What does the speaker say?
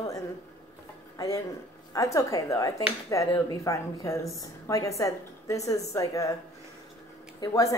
And I didn't, that's okay though. I think that it'll be fine because, like I said, this is like a, it wasn't.